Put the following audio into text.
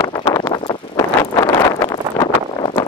(no speech)